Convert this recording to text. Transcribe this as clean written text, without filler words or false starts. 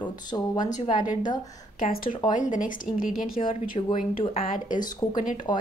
So once you've added the castor oil, the next ingredient here which you're going to add is coconut oil.